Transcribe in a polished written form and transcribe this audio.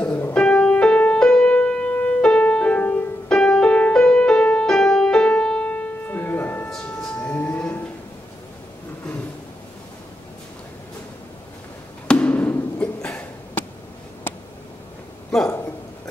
例えばこういうような形ですね。まあ。